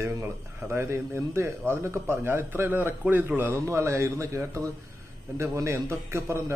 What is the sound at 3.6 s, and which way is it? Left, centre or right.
A man's voice, right.